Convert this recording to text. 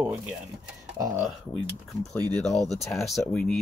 Again, we completed all the tasks that we need.